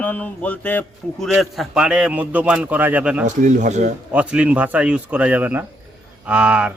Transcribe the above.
বলতে পুকুরের পাড়ে মদ্যপান করা যাবে না, অশ্লীল ভাষা ইউজ করা যাবে না। আর